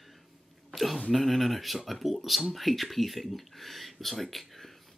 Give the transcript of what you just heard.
Oh, no. So I bought some HP thing. It was like